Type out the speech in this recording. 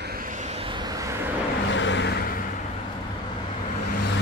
(no speech)